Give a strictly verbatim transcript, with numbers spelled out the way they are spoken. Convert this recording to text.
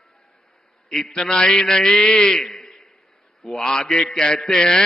इतना ही नहीं, वो आगे कहते हैं।